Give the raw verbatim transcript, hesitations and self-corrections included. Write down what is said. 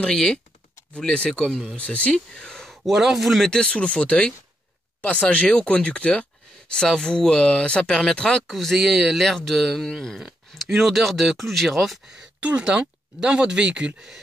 Cendrier, vous le laissez comme ceci, ou alors vous le mettez sous le fauteuil, passager au conducteur. Ça vous, euh, ça permettra que vous ayez l'air de, une odeur de clou de girofle tout le temps dans votre véhicule.